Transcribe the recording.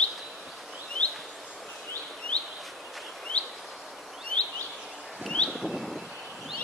(no speech)